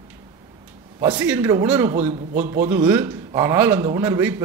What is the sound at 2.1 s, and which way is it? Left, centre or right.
Speech, right.